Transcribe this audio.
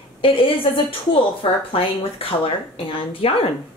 It is as a tool for playing with color and yarn.